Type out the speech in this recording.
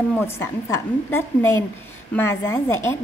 Một sản phẩm đất nền mà giá rẻ.